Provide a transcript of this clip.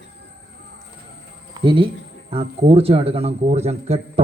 ഇനി ആ കൂർച്ചം എടുക്കണം. കൂർച്ചം കെട്ടോ.